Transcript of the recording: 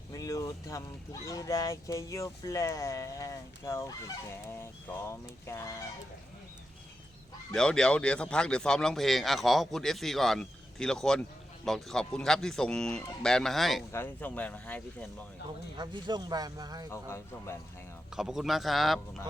ไม่รู้ทำเพื่อได้แค่ยบแล เขาแค่แค่ก็ไม่กล้า เดี๋ยวสักพักเดี๋ยวซ้อมร้องเพลงอ่ะขอขอบคุณ FC ก่อน ทีละคนบอกขอบคุณครับที่ส่งแบรนด์มาให้ ขอบคุณครับที่ส่งแบรนด์มาให้พี่เทนบอกเลย ขอบคุณครับที่ส่งแบรนด์มาให้ ขอบคุณครับที่ส่งแบรนด์มาให้ครับ ขอบพระคุณมากครับ ขอบคุณมาก